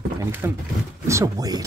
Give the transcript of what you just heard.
Anything? It's so weird.